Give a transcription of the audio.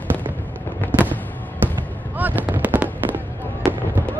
Oota.